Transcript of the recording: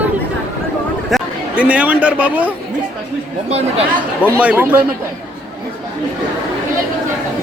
దీన్ని ఏమంటారు బాబు? బొంబాయి మిఠాయి. బొంబాయి మిఠాయి.